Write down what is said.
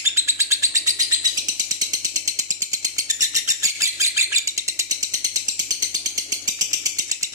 (no speech)